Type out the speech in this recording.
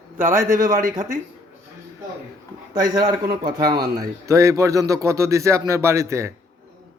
তারাই দেবে বাড়ি খাতি, তাই ছাড়া আর কোনো কথা আমার নাই। তো এই পর্যন্ত কত দিছে আপনার বাড়িতে?